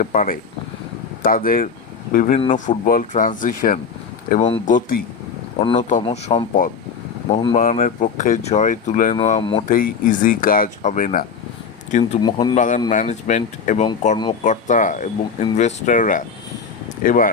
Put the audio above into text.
পারে। তাদের বিভিন্ন ফুটবল ট্রানজিশন এবং গতি অন্যতম সম্পদ। মোহনবাগানের পক্ষে জয় তুলে নেওয়া মোটেই ইজি কাজ হবে না। কিন্তু মোহনবাগান ম্যানেজমেন্ট এবং কর্মকর্তা এবং ইনভেস্টররা এবার।